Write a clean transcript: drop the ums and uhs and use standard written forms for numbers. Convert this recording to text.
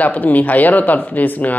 లేకపోతే మీ హయ్యర్ అథారిటీస్ని.